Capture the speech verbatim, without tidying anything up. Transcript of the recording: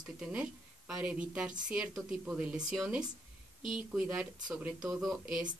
Que tener para evitar cierto tipo de lesiones y cuidar sobre todo este.